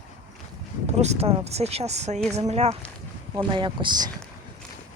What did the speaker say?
Просто в цей час і земля, вона якось.